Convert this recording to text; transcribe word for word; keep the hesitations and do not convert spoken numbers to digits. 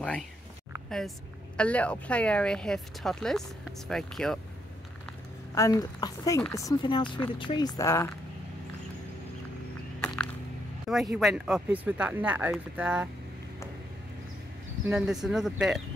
Way. There's a little play area here for toddlers. That's very cute. And I think there's something else through the trees there. The way he went up is with that net over there. And then there's another bit.